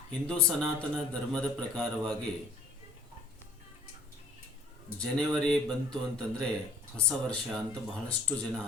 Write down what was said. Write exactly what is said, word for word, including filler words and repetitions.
ಹಿಂದೂ ಸನಾತನ ಧರ್ಮದ ಪ್ರಕಾರವಾಗಿ ಜನವರಿ ಬಂತು ಅಂತಂದರೆ ಹೊಸ ವರ್ಷ ಅಂತ ಬಹಳಷ್ಟು ಜನ.